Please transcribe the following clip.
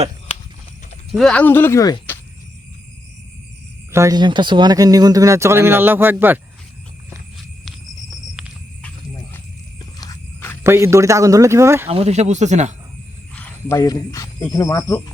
আগুন ধরলো কিভাবে? লা ইলাহা ইল্লা আনতা সুবহানাকা ইন্নী কুনতু মিনাজ জালিমিন। আল্লাহু আকবার। ভাই, এই দড়িতে আগুন ধরলো কিভাবে? আমি তো সেটা বুঝতেছি না। ভাই, এখানে মাত্র।